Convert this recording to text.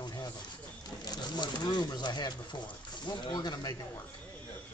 Don't have as much room as I had before. We're going to make it work.